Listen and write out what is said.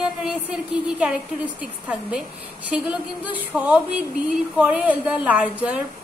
রেসের কি কি ক্যারেক্টারিস্টিক্স থাকবে, সেগুলো কিন্তু সবই ডিল করে the larger.